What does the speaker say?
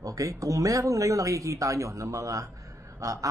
Okay? Kung meron ngayon nakikita nyo ng mga